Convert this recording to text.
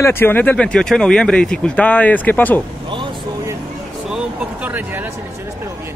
Elecciones del 28 de noviembre, dificultades, ¿qué pasó? No, estuvo bien. Estuvo un poquito reñida las elecciones, pero bien.